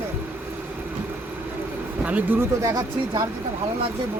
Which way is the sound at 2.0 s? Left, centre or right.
Right.